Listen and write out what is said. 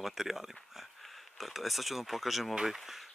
Materijalima. To je to. E sad ću da vam pokažem ovaj.